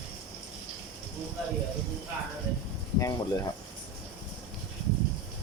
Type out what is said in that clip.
แห้งหมดเลยครับ